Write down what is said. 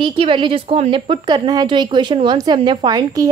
की वैल्यू जिसको हमने पुट करना है, जो इक्वेशन 1 से हमने फाइंड की।